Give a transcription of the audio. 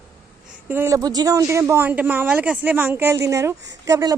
ఇగో ఇలా బుజ్జిగా ఉంటేనే బాగుంటాయి. మా వాళ్ళకి అసలే వంకాయలు తినరు కాబట్టి ఇలా.